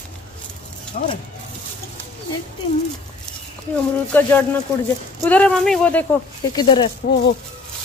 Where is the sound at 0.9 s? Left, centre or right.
Left.